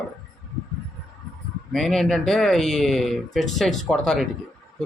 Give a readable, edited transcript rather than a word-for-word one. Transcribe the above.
Main ఏంటంటే ఈ pesticides కొడతారు వీటికి.